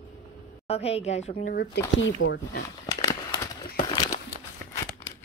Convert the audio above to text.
Okay guys, we're gonna rip the keyboard now.